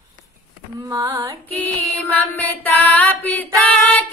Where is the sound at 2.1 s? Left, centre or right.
Left.